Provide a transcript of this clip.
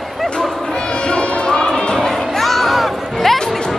Bestie.